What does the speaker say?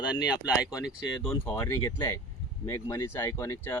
दादांनी आपल्या आयकॉनिकचे दोन फवारणी घेतल्या आहे. मेघमनीचा आयकॉनिकच्या.